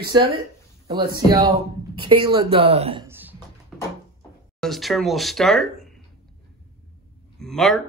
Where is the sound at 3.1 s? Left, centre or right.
Centre.